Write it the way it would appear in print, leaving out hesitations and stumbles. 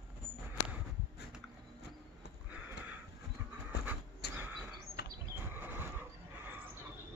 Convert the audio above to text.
(no speech)